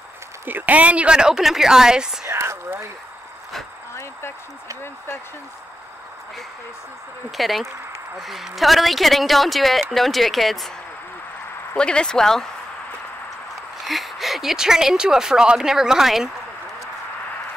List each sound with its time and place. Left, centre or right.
0.5 s speech: right; by 2.1 s centre
2.2 s speech: right
3.9 s a sound: left
7.2 s a woman's voice: centre
11.7 s speech: centre
13.8 s speech: centre